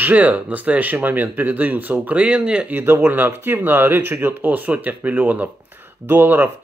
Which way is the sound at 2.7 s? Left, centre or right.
Right.